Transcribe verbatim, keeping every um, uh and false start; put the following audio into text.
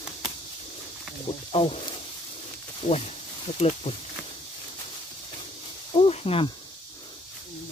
ขุดเอา อ้วนเลิกๆปุ่น โอ้ยงาม